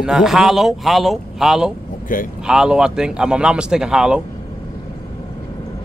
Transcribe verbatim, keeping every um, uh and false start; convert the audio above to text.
Hollow, Hollow, Hollow. Okay. Hollow, I think. I'm, I'm not mistaken, Hollow.